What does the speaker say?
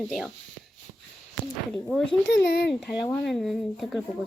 돼요. 그리고 힌트는 달라고 하면은 댓글 보고.